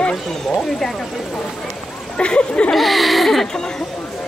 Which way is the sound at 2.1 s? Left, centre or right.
Left.